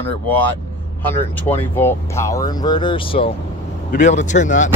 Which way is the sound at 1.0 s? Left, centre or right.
Centre.